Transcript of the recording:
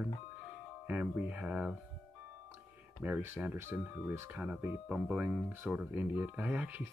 And we have Mary Sanderson, who is kind of the bumbling sort of idiot. I actually